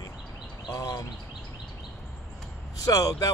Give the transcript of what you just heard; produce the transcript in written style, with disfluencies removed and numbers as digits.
So that